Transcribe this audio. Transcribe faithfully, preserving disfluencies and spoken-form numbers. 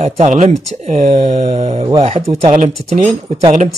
تغلمت آه واحد وتغلمت اثنين وتغلمت.